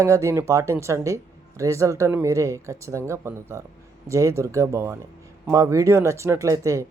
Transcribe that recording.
దీన్ని పాటించండి, రిజల్ట్ని మీరే ఖచ్చితంగా పొందుతారు. జై దుర్గా భవాని. మా వీడియో నచ్చినట్లయితే.